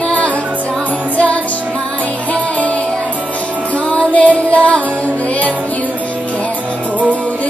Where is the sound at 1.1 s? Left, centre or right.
Left.